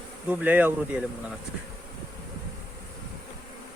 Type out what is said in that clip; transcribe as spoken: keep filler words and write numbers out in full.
Duble yavru diyelim buna artık.